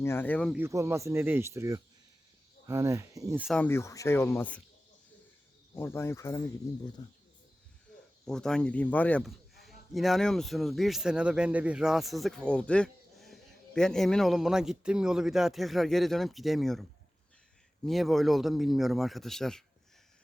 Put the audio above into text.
Yani evin büyük olması ne değiştiriyor? Hani insan büyük şey olması. Oradan yukarı mı gideyim buradan? Buradan gideyim var ya, inanıyor musunuz, bir senede bende bir rahatsızlık oldu. Ben emin olun buna gittim yolu bir daha tekrar geri dönüp gidemiyorum. Niye böyle oldum bilmiyorum arkadaşlar.